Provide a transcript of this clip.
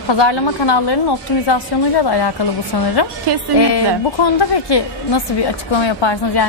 Pazarlama kanallarının optimizasyonuyla da alakalı bu sanırım. Kesinlikle. Bu konuda peki nasıl bir açıklama yaparsınız? Yani